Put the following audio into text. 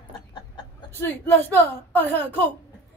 See, last night I had coke.